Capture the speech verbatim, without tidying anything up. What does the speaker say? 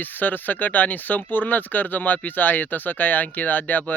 सरसकट आणि संपूर्णच कर्जमाफीचं आहे, तसं काही आणखी अद्याप.